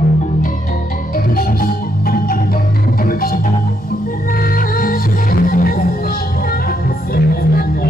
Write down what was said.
This is Fitri Collection.